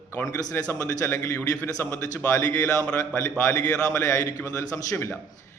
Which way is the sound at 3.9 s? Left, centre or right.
Left.